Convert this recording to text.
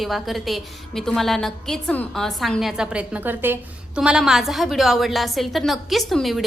सेवा करते, मी तुम्हाला नक्कीच सांगण्याचा प्रयत्न करते. तुम्हाला माझा हा व्हिडिओ आवडला असेल तर नक्कीच तुम्ही व्हिडिओ.